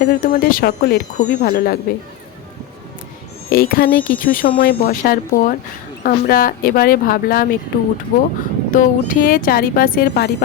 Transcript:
করি তোমাদের সকলের খুবই ভালো লাগবে। এইখানে কিছু সময় বসার পর আমরা এবারে ভাবলাম একটু উঠবো। তো উঠে চারিপাশের।